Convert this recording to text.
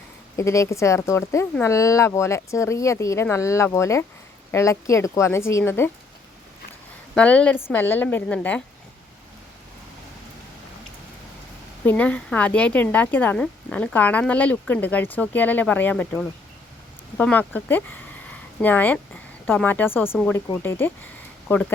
ഇതിലേക്ക് ചേർത്ത് കൊടുത്ത് നല്ല പോലെ ചെറിയ തീയിൽ നല്ല പോലെ ഇളക്കിയെടുക്കുകയാണ് ചെയ്യുന്നത്. നല്ലൊരു സ്മെല്ലെല്ലാം വരുന്നുണ്ടേ. പിന്നെ ആദ്യമായിട്ട് ഉണ്ടാക്കിയതാണ്, എന്നാലും കാണാൻ നല്ല ലുക്കുണ്ട്. കഴിച്ചു നോക്കിയാലല്ലേ പറയാൻ പറ്റുള്ളൂ. അപ്പോൾ മക്കൾക്ക് ഞാൻ ടൊമാറ്റോ സോസും കൂടി കൂട്ടിയിട്ട് കൊടുക്കാം.